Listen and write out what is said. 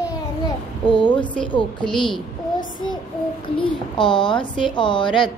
ओ से ओखली। ओ से ओखली। औ से औरत।